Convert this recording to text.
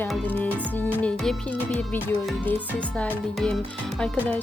Geldiniz. Yine yepyeni bir video ile sizlerleyim. Arkadaşlar.